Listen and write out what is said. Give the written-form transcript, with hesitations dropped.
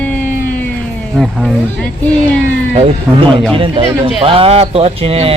Pab tuaj dab tsi ne?